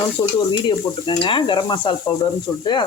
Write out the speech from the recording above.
சொல்லிட்டு ஒரு வீடியோ போட்டிருக்கேங்க, கரம் மசால் பவுடர்னு சொல்லிட்டு.